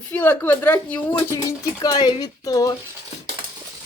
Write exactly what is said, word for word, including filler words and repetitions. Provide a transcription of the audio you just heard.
Філа квадратні очі, він тікає від того.